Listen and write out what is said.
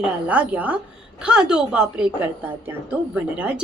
लाग्या, ખાધો બાપરે કરતા ત્યાં તો વનરાજ.